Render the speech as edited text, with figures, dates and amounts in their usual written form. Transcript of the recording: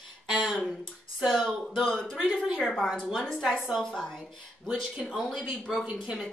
So the three different hair bonds, one is disulfide, which can only be broken chemically.